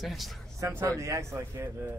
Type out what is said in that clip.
Angeles. Sometimes he acts like it, but.